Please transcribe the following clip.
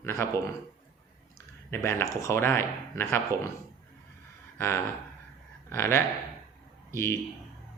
นะครับผม ในแบรนด์หลักของเขาได้นะครับผม และ อีก